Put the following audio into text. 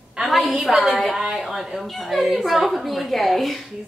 I mean, even the guy on Empire. You know you wrong for being gay.